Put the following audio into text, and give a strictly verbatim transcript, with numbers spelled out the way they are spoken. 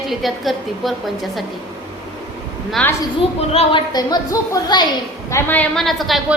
त्यात करते परपंचासाठी ना. अशी झोपून राह वाटतंय, मग झोपून राहील. काय माझ्या मनाचं काय?